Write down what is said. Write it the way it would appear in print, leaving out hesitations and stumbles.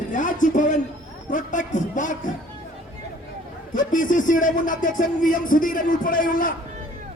Raj Bhavan protect walk. കെപിസിസിയുടെ മുൻ അധ്യക്ഷൻ VM Sudheeran ഉൾപ്പെടെയുള്ള.